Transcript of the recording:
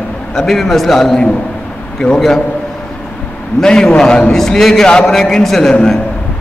अभी भी मसला हल नहीं हुआ कि हो गया? नहीं हुआ हल, इसलिए कि आपने किन से लेना है?